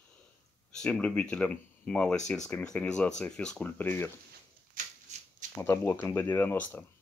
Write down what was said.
Всем любителям малой сельской механизации физкульт привет. Мотоблок МБ-90.